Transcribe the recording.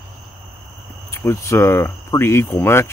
It's a pretty equal match.